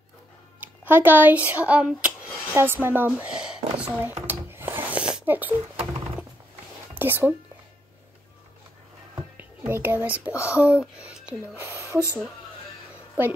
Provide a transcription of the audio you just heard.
Hi guys, that's my mum. Sorry. Next one. This one. There you go, there's a bit of hole. Don't know whistle. Went.